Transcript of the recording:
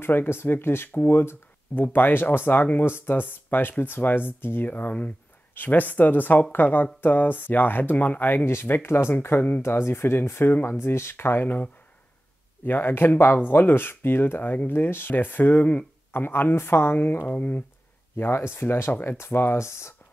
Track ist wirklich gut. Wobei ich auch sagen muss, dass beispielsweise die Schwester des Hauptcharakters, ja, hätte man eigentlich weglassen können, da sie für den Film an sich keine, ja, erkennbare Rolle spielt eigentlich. Der Film am Anfang, ja, ist vielleicht auch etwas